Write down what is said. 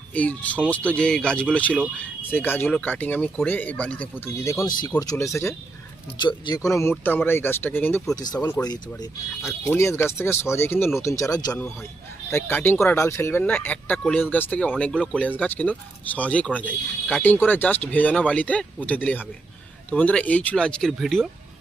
এই সমস্ত যে গাছগুলো ছিল সেই গাছগুলো কাটিং আমি করে এই বালিতে পুঁতে দিই। দেখুন শিকড় চলে এসেছে। যে কোনো মুহূর্তে আমরা এই গাছটাকে কিন্তু প্রতিস্থাপন করে দিতে পারি। আর কলিয়াস গাছ থেকে সহজেই কিন্তু নতুন চারার জন্ম হয়। তাই কাটিং করা ডাল ফেলবেন না। একটা কলিয়াস গাছ থেকে অনেকগুলো কলিয়াস গাছ কিন্তু সহজেই করা যায়। কাটিং করে জাস্ট ভেজানো বালিতে উঠে দিলেই হবে। তো বন্ধুরা, এই ছিল আজকের ভিডিও।